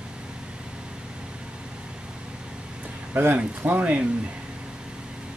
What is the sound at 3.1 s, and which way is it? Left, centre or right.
Speech, right.